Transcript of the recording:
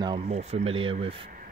Now I'm more familiar with